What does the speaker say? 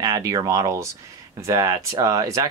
Add to your models that is